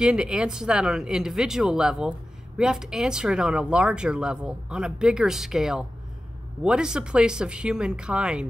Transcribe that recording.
Begin to answer that on an individual level, we have to answer it on a larger level, on a bigger scale. What is the place of humankind?